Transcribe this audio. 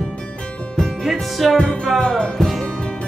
It's over.